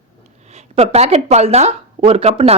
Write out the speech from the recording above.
இப்போ பேக்கெட் பால் தான் ஒரு கப்பு நான்.